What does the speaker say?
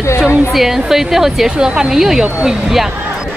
中间，所以最后结束的画面又有不一样。